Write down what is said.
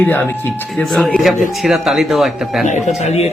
আমি কি ছেড়ে স্যার, এই যে আপনি ছেঁড়া তালি দেওয়া একটা প্যান্ট না, এটা তালিয়ে।